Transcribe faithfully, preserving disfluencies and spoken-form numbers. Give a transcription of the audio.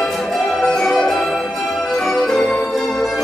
(no speech)